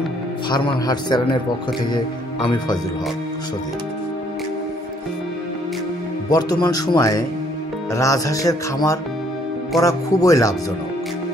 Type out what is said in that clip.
Farmer হাট চ্যানেলের পক্ষ থেকে আমি ফয়জুল হক সজীব। বর্তমান সময়ে রাজহাঁসের খামার করা খুবই লাভজনক।